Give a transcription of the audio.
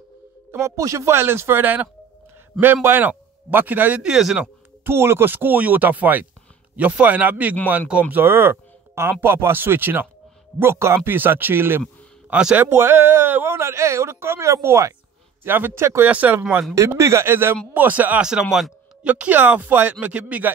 Them a push the violence further, you know. Remember, you know, back in the days, you know, two little school youth a fight. You find a big man comes to her and pop a switch, you know. Broke a piece of tree limb. And say, boy, hey, what not, hey, come here, boy. You have to take care of yourself, man. The bigger is them bust your ass, you know, man. You can't fight, make it bigger.